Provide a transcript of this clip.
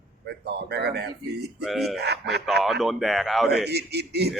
ไม่ต่อแม่งก็แดกฟรี เออ ไม่ต่อโดนแดกเอาดิ อีทอีทอีท